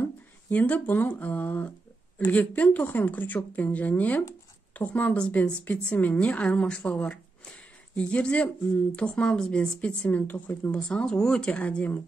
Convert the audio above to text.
Енді бұның ілгекпен тоқимын, крючокпен және тоқыма бізбен, спицамен не айырмашылығы бар? Егер де тоқыма бізбен, спицамен тоқитын болсаңыз, өте әдемі.